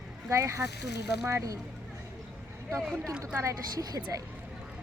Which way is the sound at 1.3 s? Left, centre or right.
Right.